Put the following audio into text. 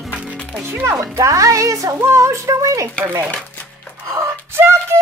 But you know what, guys? Hello, she's not waiting for me. Chucky!